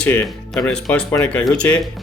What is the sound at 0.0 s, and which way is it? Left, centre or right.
Speech, centre.